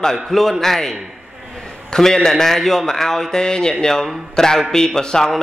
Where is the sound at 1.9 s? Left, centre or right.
Centre.